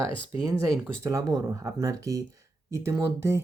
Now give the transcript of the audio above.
Esperienza in questo lavoro? আপনার কি ইতিমধ্যে